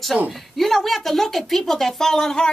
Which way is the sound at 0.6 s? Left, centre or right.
Centre.